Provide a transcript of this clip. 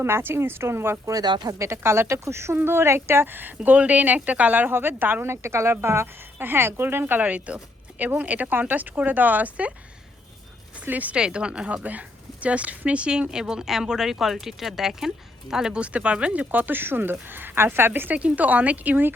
Matching stone work করে দেওয়া থাকবে। এটা কালারটা খুব সুন্দর একটা গোল্ডেন একটা কালার হবে, দারুণ একটা কালার, বা হ্যাঁ গোল্ডেন কালারই তো। এবং এটা কন্ট্রাস্ট করে দেওয়া আছে, স্লিভসটা এই ধরনের হবে। জাস্ট ফিনিশিং এবং এমব্রয়ডারি কোয়ালিটিটা দেখেন, তাহলে বুঝতে পারবেন যে কত সুন্দর। আর ফ্যাব্রিক্সটা কিন্তু অনেক ইউনিক।